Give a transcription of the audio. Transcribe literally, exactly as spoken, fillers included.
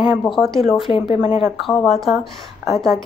हैं। बहुत ही low flame पे मैंने रखा हुआ था ताकि।